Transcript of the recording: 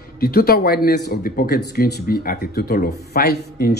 The total wideness of the pocket is going to be at a total of 5 inches.